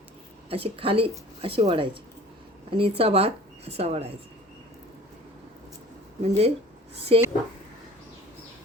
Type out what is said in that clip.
अशी खाली अशी वडायची आणि हिचा भाग असा वडायचा, म्हणजे शेंग.